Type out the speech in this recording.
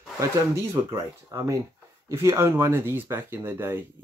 But these were great. I mean, if you own one of these back in the day,